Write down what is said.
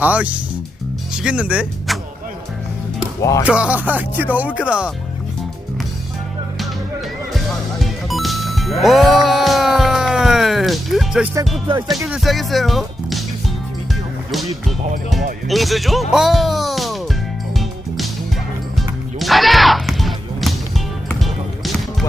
아씨, 지겠는데? 와, 키 너무 크다. 오, 저 시작부터 시작했어요. 여기 너 봐봐, 봐봐. 봉쇄죠? 오! 가자!